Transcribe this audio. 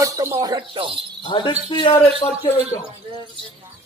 ஆகட்டும். அடுத்து யாரை பார்க்க வேண்டும்?